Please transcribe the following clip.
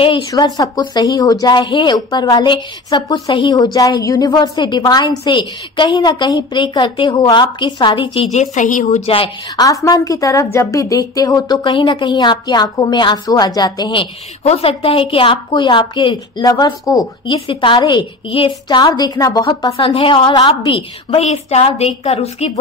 ईश्वर सब कुछ सही हो जाए, हे ऊपर वाले सब कुछ सही हो जाए। यूनिवर्स से, डिवाइन से कहीं ना कहीं प्रे करते हो आप कि सारी चीजें सही हो जाए। आसमान की तरफ जब भी देखते हो तो कहीं ना कहीं आपकी आंखों में आंसू आ जाते हैं। हो सकता है कि आपको या आपके लवर्स को ये सितारे, ये स्टार देखना बहुत पसंद है और आप भी वही स्टार देखकर उसकी।